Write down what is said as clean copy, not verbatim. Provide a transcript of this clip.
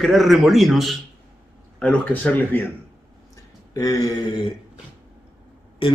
Crear remolinos a los que hacerles bien. En